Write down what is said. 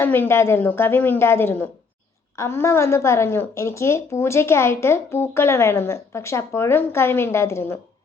മിണ്ടാതിരുന്നു, കവി മിണ്ടാതിരുന്നു. അമ്മ വന്ന് പറഞ്ഞു എനിക്ക് പൂജയ്ക്കായിട്ട് പൂക്കൾ വേണമെന്ന്. പക്ഷെ അപ്പോഴും കവി മിണ്ടാതിരുന്നു.